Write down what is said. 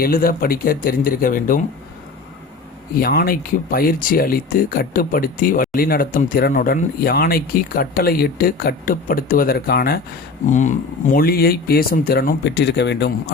எழுத படிக்க தெரிந்திருக்க வேண்டும். யானைக்கு பயிற்சி அளித்து கட்டுப்படுத்தி வழிநடத்தும் திறனுடன் யானைக்கு கட்டளையிட்டு கட்டுப்படுத்துவதற்கான மொழியை பேசும் திறனும் பெற்றிருக்க வேண்டும்.